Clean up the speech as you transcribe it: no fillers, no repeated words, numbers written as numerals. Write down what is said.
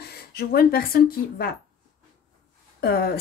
Je vois une personne qui va